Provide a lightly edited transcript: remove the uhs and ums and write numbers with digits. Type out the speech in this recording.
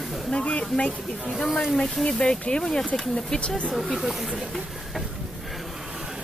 Maybe make, if you don't mind making it very clear when you're taking the picture so people can see it.